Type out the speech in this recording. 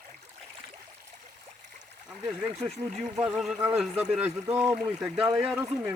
Tam wiesz, większość ludzi uważa, że należy zabierać do domu i tak dalej. Ja rozumiem.